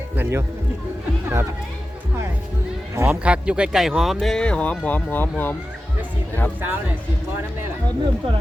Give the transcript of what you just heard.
นั่นอยู่ ครับ หอมคักอยู่ใกล้ๆหอมเด้หอมหอมหอมหอม นะครับ สาวเนี่ยสีคอน้ำแน่ล่ะ ลืมตัว